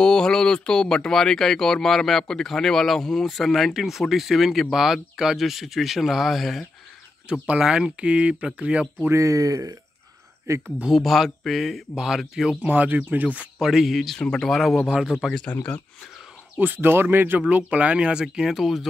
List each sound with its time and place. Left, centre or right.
0.0 s speech: centre
7.4 s speech: centre
9.1 s speech: right
10.5 s speech: right
11.0 s speech: centre
12.6 s speech: right
13.6 s speech: centre
14.9 s speech: centre
15.6 s speech: left
16.5 s speech: right
17.4 s speech: right; by 18.9 s centre